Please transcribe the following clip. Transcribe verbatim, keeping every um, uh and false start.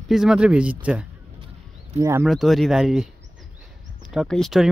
Pitch मात्रै भिजिन्छ। यहाँ हाम्रो तोरीबारी टक्कै स्टोरी।